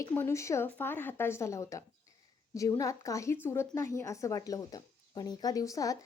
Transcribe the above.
एक मनुष्य फार हताश झाला होता. जीवनात काहीच उरत नाही असं वाटलं होतं. पण एका दिवसात.